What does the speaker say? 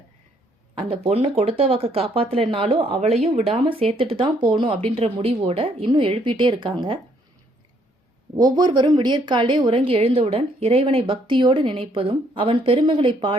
அந்த பொண்ணு கொடுத்த வாக்கு காப்பாற்றலைனாலும் அவளையும் விடாமல் சேர்த்துட்டு தான் போகணும் அப்படின்ற முடிவோட இன்னும் எழுப்பிட்டே இருக்காங்க. ஒவ்வொருவரும் விடியற்காலே உறங்கி எழுந்தவுடன் இறைவனை பக்தியோடு நினைப்பதும் அவன் பெருமைகளை.